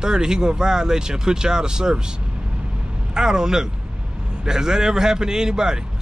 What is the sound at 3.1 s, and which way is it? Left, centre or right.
Speech, centre.